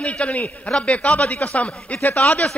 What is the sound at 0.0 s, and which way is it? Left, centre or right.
A man's voice, centre.